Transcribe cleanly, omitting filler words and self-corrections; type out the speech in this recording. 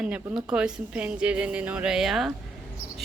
Anne bunu koysun pencerenin oraya.